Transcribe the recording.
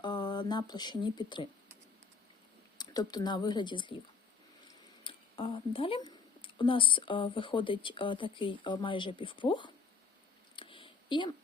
на площині π3, тобто на вигляді зліва. Далі у нас виходить такий майже півкруг. І